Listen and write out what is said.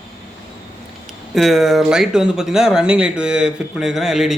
இது லைட்டு வந்து பார்த்திங்கன்னா running light fit பண்ணியிருக்கிறேன், எல்இடி.